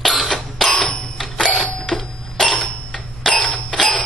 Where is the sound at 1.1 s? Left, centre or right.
Centre.